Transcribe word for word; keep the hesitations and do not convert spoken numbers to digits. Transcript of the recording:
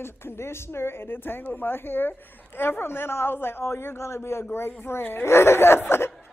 conditioner and detangled my hair. And from then on, I was like, oh, you're gonna be a great friend.